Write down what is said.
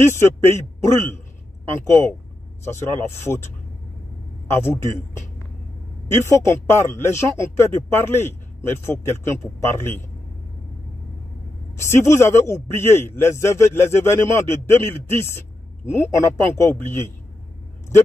Si ce pays brûle encore, ça sera la faute à vous deux. Il faut qu'on parle. Les gens ont peur de parler, mais il faut quelqu'un pour parler. Si vous avez oublié les événements de 2010, nous, on n'a pas encore oublié.